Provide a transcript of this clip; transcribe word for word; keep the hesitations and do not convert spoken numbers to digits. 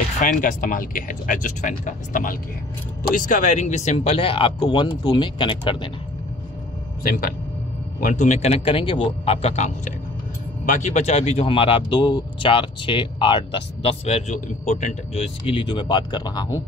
एक फ़ैन का इस्तेमाल किया है, जो एडजस्ट फ़ैन का इस्तेमाल किया है। तो इसका वायरिंग भी सिंपल है, आपको वन टू में कनेक्ट कर देना है, simple one two में कनेक्ट करेंगे वो आपका काम हो जाएगा। बाकी बचा अभी जो हमारा आप दो चार छः आठ दस दस वायर जो इम्पोर्टेंट जो इसके लिए जो मैं बात कर रहा हूँ।